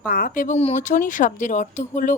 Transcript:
পাপ এবং মোচনী শব্দের অর্থ হলো।